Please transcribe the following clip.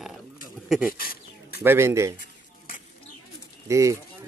Bye bye de. De.